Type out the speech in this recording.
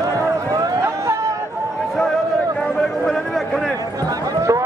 کیمرے کمرے نہیں ویکھنے۔